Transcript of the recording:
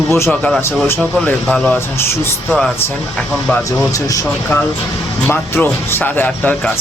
শুভ সকাল, আশা করি সকলে ভালো আছেন, সুস্থ আছেন। এখন বাজে হচ্ছে সকাল মাত্র 8:30টার।